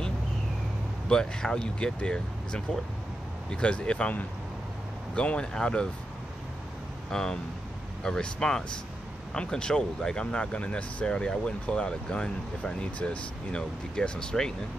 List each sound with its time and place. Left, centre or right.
1.0 s speech: centre
7.1 s speech: centre